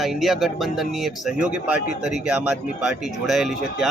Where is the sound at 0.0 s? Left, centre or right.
Centre.